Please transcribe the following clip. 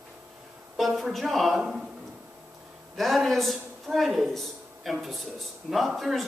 But for John, that is Friday's emphasis, not Thursday.